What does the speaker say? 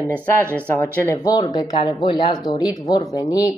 Mesaje sau acele vorbe care voi le-ați dorit vor veni.